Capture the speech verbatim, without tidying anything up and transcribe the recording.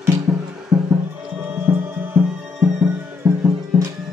(no speech)